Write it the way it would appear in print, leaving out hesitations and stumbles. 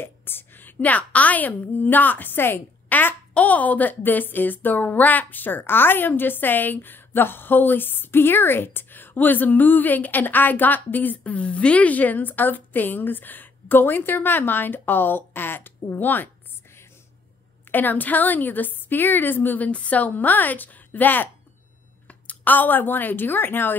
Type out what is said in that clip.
Now, I am not saying at all that this is the rapture. I am just saying the Holy Spirit was moving and I got these visions of things going through my mind all at once. And I'm telling you, the Spirit is moving so much that all I want to do right now